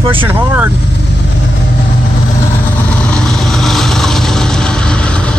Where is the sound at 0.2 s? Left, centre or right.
Centre.